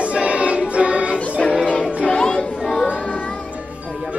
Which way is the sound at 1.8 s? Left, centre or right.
Centre.